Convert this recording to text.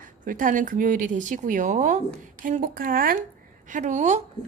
불타는 금요일이 되시고요. 행복한 하루.